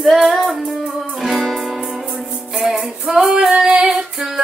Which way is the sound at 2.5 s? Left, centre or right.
Centre.